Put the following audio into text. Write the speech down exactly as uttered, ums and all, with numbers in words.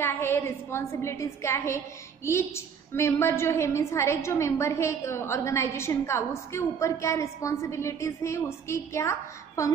है, रिस्पॉन्सिबिलिटीज़ क्या है, ईच मेंबर जो है, मीन्स हर एक जो मेंबर है ऑर्गेनाइजेशन का, उसके ऊपर क्या रिस्पॉन्सिबिलिटीज़ है, उसकी क्या।